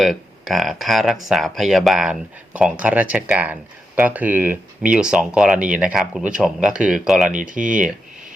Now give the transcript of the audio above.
กค่ารักษาพยาบาลของข้าราชการ ก็คือมีอยู่ 2 กรณีนะครับคุณผู้ชมก็คือกรณีที่